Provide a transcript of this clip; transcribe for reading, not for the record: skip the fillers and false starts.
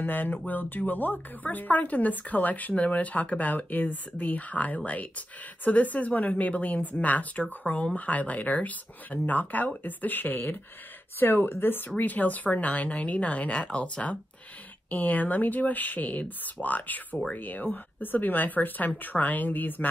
And then we'll do a look. The first product in this collection that I want to talk about is the highlight. So this is one of Maybelline's Masterchrome highlighters. A Knockout is the shade. So this retails for $9.99 at Ulta. And let me do a shade swatch for you. This will be my first time trying these.